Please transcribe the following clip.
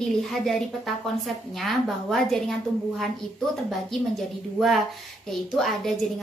Dilihat dari peta konsepnya bahwa jaringan tumbuhan itu terbagi menjadi dua, yaitu ada jaringan